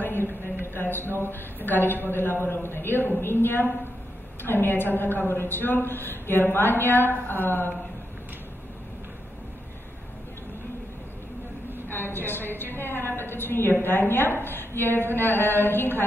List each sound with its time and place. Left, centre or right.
0.0 s a sound: left
1.3 s a woman's voice: left
11.9 s a woman's voice: left